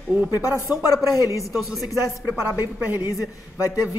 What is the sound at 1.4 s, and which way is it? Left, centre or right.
Speech, centre.